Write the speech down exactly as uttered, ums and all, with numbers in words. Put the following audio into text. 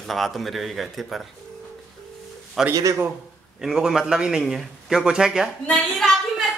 मतलब आ तो मेरे ही गए थे पर। और ये देखो इनको कोई मतलब ही नहीं है। क्यों, कुछ है क्या? नहीं राखी, मैं।